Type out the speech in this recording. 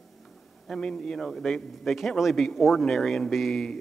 I mean, you know, they can't really be ordinary and be